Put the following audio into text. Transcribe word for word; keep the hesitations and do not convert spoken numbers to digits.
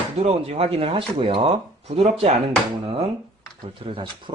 부드러운지 확인을 하시고요. 부드럽지 않은 경우는 볼트를 다시 풀어.